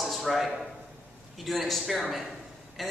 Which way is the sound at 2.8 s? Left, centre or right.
Centre.